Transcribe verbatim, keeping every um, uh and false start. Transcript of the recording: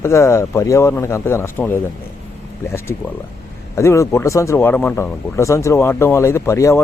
అంతగా పర్యావరణానికి అంతగా నష్టం లేదండి ప్లాస్టిక్ వల్ల. అదే గుడ్డ సంచులు వాడమంటున్నాను. గుడ్డ సంచులు వాడడం వల్ల అయితే పర్యావరణం.